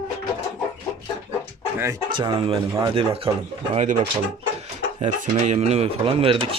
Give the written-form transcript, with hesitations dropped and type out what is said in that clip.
Hey canım benim, hadi bakalım. Haydi bakalım. Hepsine yemini falan verdik.